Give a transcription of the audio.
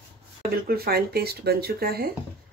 बिल्कुल fine paste बन चुका है।